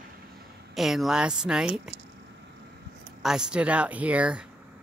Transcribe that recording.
And last night, I stood out here.